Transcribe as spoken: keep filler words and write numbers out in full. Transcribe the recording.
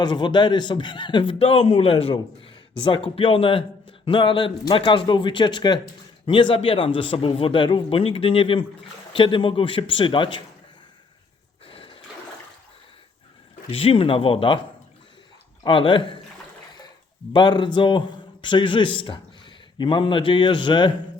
Wodery sobie w domu leżą, zakupione, no ale na każdą wycieczkę nie zabieram ze sobą woderów, bo nigdy nie wiem, kiedy mogą się przydać. Zimna woda, ale bardzo przejrzysta. I mam nadzieję, że